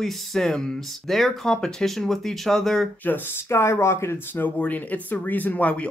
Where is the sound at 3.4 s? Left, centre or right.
Left.